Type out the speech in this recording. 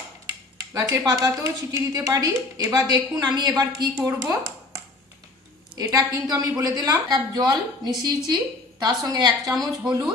গাছের পাতাতেও ছিটিয়ে দিতে পারি। এবার দেখুন আমি এবার কি করব। এটা কিন্তু আমি বলে দিলাম, এক কাপ জল মিশিয়েছি, তার সঙ্গে 1 চামচ হলুদ।